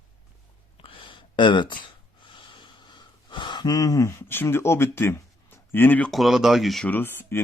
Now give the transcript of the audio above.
Evet. Şimdi o bitti. Yeni bir kurala daha geçiyoruz.